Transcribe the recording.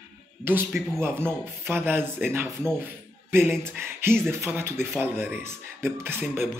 Those people who have no fathers and have no parents, he is the father to the fatherless. The same Bible.